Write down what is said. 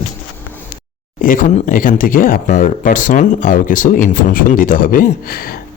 এখন এখান থেকে আপনার পার্সোনাল আরও কিছু ইনফরমেশন দিতে হবে।